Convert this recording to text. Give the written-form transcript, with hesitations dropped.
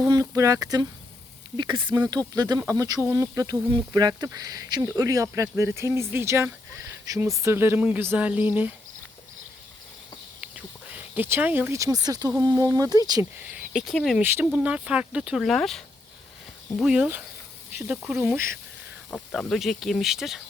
Tohumluk bıraktım. Bir kısmını topladım ama çoğunlukla tohumluk bıraktım. Şimdi ölü yaprakları temizleyeceğim. Şu mısırlarımın güzelliğini. Çok. Geçen yıl hiç mısır tohumum olmadığı için ekememiştim. Bunlar farklı türler. Bu yıl şu da kurumuş. Alttan böcek yemiştir.